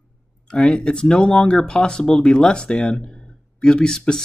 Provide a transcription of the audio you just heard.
All right, it's no longer possible to be less than because we